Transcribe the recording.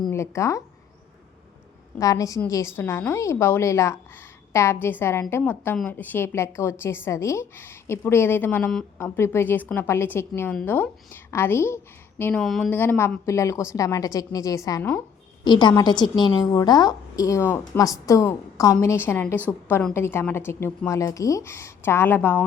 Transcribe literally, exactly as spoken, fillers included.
లెక్క గార్నిషింగ్ చేస్తున్నాను. ఈ బౌల్ ఇలా ట్యాప్ చేశారంటే మొత్తం షేప్ లెక్క వచ్చేస్తుంది. ఇప్పుడు ఏదైతే మనం ప్రిపేర్ చేసుకున్న పల్లి చట్నీ ఉందో అది నేను ముందుగానే మా పిల్లల కోసం టమాటా చట్నీ చేశాను. ఈ టమాటా చట్నీని కూడా మస్తు కాంబినేషన్ అంటే సూపర్ ఉంటుంది. టమాటా చట్నీ ఉప్మాలోకి చాలా బాగుంటుంది.